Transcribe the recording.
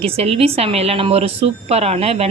செல்வி சமையலில் நம்ம ஒரு சூப்பரான